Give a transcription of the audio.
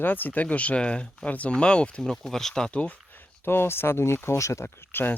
Z racji tego, że bardzo mało w tym roku warsztatów, to sadu nie koszę tak często.